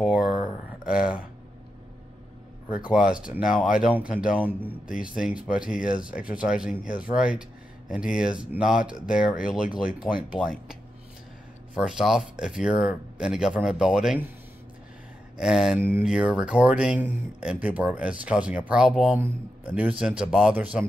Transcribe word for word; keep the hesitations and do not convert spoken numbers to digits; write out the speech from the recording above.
For a request. Now, I don't condone these things, but he is exercising his right, and he is not there illegally, point blank. First off, if you're in a government building and you're recording and people are, it's causing a problem, a nuisance, a bothersome.